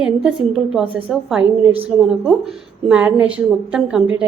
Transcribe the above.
ఎంత simple process, 5 మినిట్స్లో మనకు మ్యారినేషన్ మొత్తం కంప్లీట్.